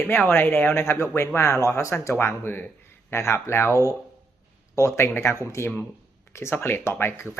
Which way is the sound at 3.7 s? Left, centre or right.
Right.